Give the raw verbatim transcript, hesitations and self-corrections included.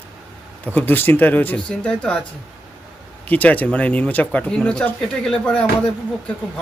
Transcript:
তো খুব দুশ্চিন্তায় রয়েছেন। দুশ্চিন্তায় তো আছি। কি চাইছেন, মানে নিম্নচাপ কাটুক মনে নিম্নচাপ কেটে গেলে পরে আমাদের পক্ষে খুব ভালো।